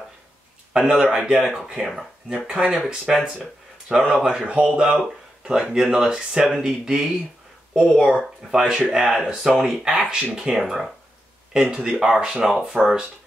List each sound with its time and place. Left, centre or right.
0.7 s speech: centre
8.5 s speech: centre
11.6 s speech: right